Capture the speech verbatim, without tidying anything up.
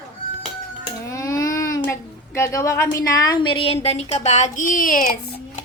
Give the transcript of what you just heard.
Mm, naggagawa kami ng merienda ni Kabagis.